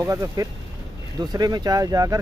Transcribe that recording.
होगा तो फिर दूसरे में चाहे जाकर।